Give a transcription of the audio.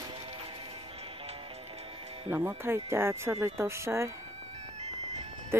Lam muab thaij cas txhaj li tau saib. Tej